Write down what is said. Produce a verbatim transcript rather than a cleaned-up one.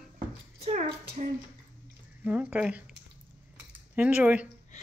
ten out of ten. Okay. Enjoy.